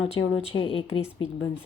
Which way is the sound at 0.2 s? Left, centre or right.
Left.